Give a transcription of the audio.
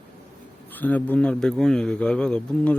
Bu sene bunlar begonyaydı galiba da bunları.